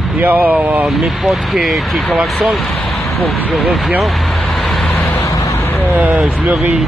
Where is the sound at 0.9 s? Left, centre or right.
Centre.